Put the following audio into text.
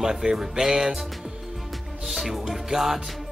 My favorite bands. Let's see what we've got.